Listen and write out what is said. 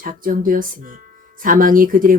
작정되었으니 사망이 그들의